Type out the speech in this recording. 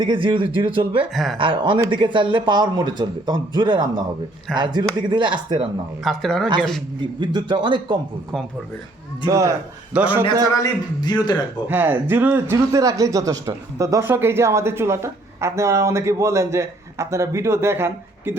দিকে zero zero চলবে, আর অনের দিকে চাললে পাওয়ার মোডে চলবে, তখন জোরে রান্না হবে। আর জিরো দিকে দিলে আস্তে রান্না হবে। আস্তে রান্না, গ্যাস বিদ্যুৎটা অনেক কম পড়বে। কম পড়বে। দর্শক ন্যাচারালি জিরোতে রাখবো। হ্যাঁ, জিরোতে রাখলেই যথেষ্ট। তো দর্শক, এই যে আমাদের চুলাটা, আপনি অনেকে বলেন যে আপনারা ভিডিও দেখান, কিন্তু।